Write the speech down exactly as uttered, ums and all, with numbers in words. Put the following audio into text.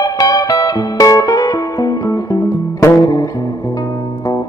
(no speech)